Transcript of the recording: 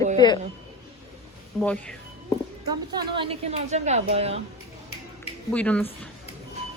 Bir boy. Ben bir tane Heineken alacağım galiba ya. Buyurunuz.